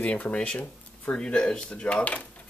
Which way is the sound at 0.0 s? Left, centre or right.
Left.